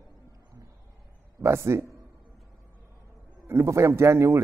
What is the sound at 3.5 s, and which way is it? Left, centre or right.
Speech, right.